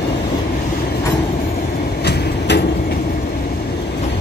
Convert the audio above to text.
(no speech)